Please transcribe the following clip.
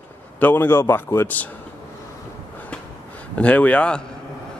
Don't want to go backwards. And here we are.